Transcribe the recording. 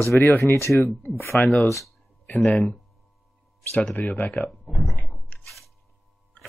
The video if you need to, find those, and then start the video back up.